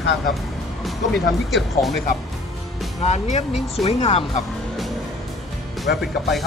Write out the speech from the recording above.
ข้างครับ ก็มีทำที่เก็บของด้วยครับ งานเนียบนิ่งสวยงามครับ แวะปิดกลับไปครับ